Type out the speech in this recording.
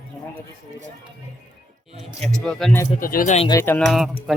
ઘણા બધી સુવિધા એક્સપ્લોર કરી નાખ્યું. તો જોજો, અહીં ગાડી તમને.